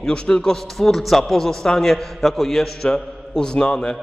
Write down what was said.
Już tylko Stwórca pozostanie jako jeszcze uznane.